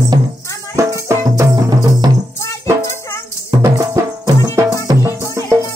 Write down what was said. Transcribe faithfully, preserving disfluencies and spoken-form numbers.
আমার সাথে কয় যে কথা, বনের পাখি বনের।